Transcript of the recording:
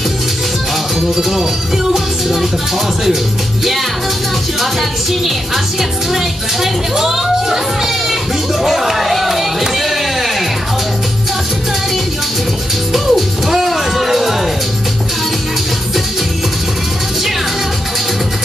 さあ、この男の貫いたパワースタイル。いや、また地に足がつかないスタイルで、おー、きますね。ミッドエア、いいですね。おー、ナイス。